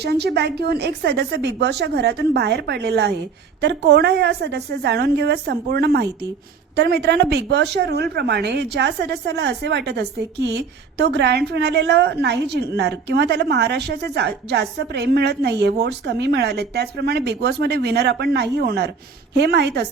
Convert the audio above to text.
पैशांची बॅग घेऊन एक सदस्य बिग बॉसच्या घरातून बाहेर पडलेला आहे. तर कोण आहे हा सदस्य, जाणून घेऊया संपूर्ण माहिती. तर मित्रांनो, बिग बॉसच्या रूलप्रमाणे ज्या सदस्याला असे वाटत असते की तो ग्रँड फिनालेला नाही जिंकणार किंवा त्याला महाराष्ट्राचे जास्त प्रेम मिळत नाहीये, वोट्स कमी मिळाले, त्याचप्रमाणे बिग बॉसमध्ये विनर आपण नाही होणार हे माहीत असतं.